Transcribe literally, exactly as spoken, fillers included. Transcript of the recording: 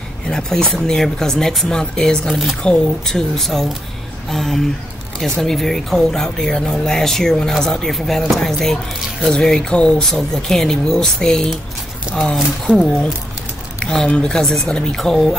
And I placed them there because next month is gonna be cold too. So, um, it's gonna be very cold out there. I know last year when I was out there for Valentine's Day, it was very cold. So the candy will stay, um, cool, um, because it's gonna be cold.